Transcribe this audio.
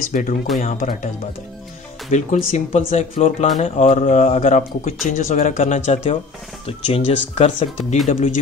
इस बेडरूम को यहाँ पर अटैच बात है। बिल्कुल सिंपल सा एक फ्लोर प्लान है और अगर आपको कुछ चेंजेस वगैरह करना चाहते हो तो चेंजेस कर सकते हो। DWG।